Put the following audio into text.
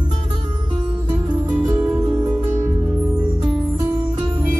(no speech)